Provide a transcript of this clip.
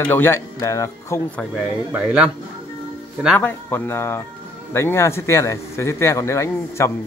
Độ nhạy để là 0,75 trên áp ấy, còn đánh CT này, CT, còn nếu đánh trầm.